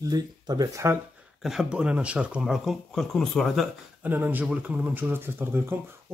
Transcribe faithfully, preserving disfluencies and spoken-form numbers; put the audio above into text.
اللي بطبيعة الحال كنحبوا اننا نشاركوا معكم، وكنكونوا سعداء اننا نجيبوا لكم المنتوجات اللي ترضيكم.